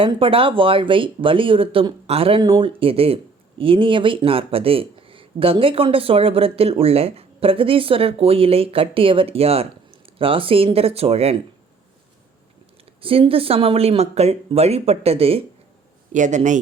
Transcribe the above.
முரண்படா வாழ்வை வலியுறுத்தும் அறநூல் எது? இனியவை 40. கங்கை கொண்ட சோழபுரத்தில் உள்ள பிரகதீஸ்வரர் கோயிலை கட்டியவர் யார்? ராசேந்திர சோழன். சிந்து சமவெளி மக்கள் வழிபட்டது எதனை?